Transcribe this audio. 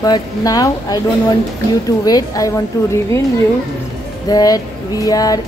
But now I don't want you to wait. I want to reveal you that we are